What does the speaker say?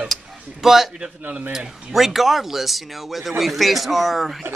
But You're definitely not a man. Regardless, you know, whether we face our